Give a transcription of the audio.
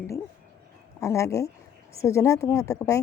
అలాగే సృజనాత్మకతపై.